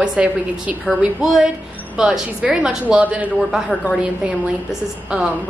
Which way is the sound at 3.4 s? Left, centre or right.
Centre.